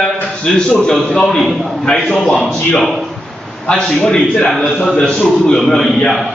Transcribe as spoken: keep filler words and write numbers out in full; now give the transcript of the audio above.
时速九十公里，台中往基隆。啊，请问你这两个车子的速度有没有一样？